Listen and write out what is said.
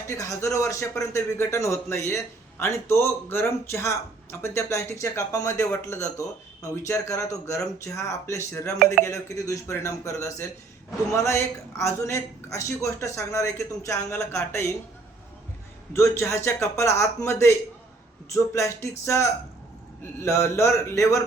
Plastic हजारो वर्षापर्यंत विघटन होत नाहीये आणि तो गरम चहा आपण त्या प्लास्टिकच्या कपामध्ये वटला जातो. मग विचार करा, तो गरम चहा आपल्या शरीरामध्ये गेल्यावर किती दुष्परिणाम करत असेल. तुम्हाला अजून एक अशी गोष्ट सांगणार आहे की तुमच्या अंगाला काटा येईल. जो चहाच्या कपाला आतमध्ये जो प्लॅस्टिकचा लेवर.